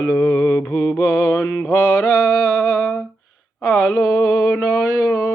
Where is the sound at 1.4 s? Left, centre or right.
Left.